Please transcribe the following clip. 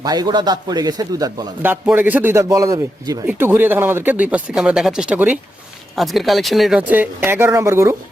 ভাই, গোটা দাঁত পড়ে গেছে, দুই দাঁত বলা যাবে। দাঁত পড়ে গেছে, দুই দাঁত বলা যাবে। জি ভাই। একটু ঘুরিয়ে দেখান আমাদেরকে, দুই পাশ থেকে আমরা দেখার চেষ্টা করি। আজকের কালেকশন এটা হচ্ছে 11 নম্বর গরু।